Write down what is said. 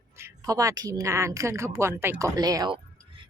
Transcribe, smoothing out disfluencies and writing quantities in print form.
เพราะว่าทีมงานเคลื่อนขบวนไปก่อนแล้ว